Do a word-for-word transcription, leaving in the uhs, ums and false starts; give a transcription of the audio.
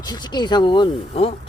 칠십 개 이상은, 어?